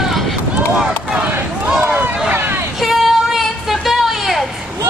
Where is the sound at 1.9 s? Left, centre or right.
Right.